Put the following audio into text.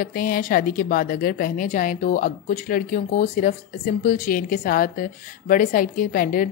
लगते हैं शादी के बाद अगर पहने जाएं तो। कुछ लड़कियों को सिर्फ सिंपल चेन के साथ बड़े साइड के पेंडेंट।